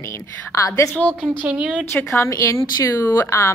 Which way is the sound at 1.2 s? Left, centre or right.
Right.